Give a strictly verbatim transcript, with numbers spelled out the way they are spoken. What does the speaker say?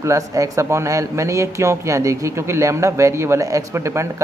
Plus x upon L. मैंने ये क्यों किया देखिए, क्योंकि लैम्डा वेरिएबल है, एक्स पर डिपेंड।